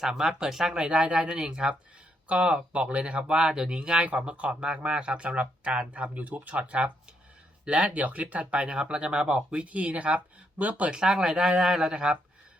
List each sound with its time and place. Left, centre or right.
0.0 s speech: centre
0.8 s speech: centre
10.9 s speech: centre